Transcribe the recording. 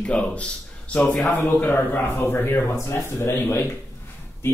Goes. So if you have a look at our graph over here, what's left of it anyway, the